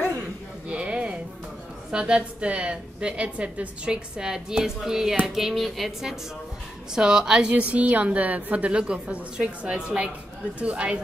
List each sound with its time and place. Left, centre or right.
0.7 s a sound: centre
1.9 s a woman's voice: centre
7.0 s a woman's voice: centre